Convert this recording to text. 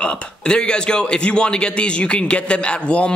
Up. There you guys go. If you want to get these, you can get them at Walmart.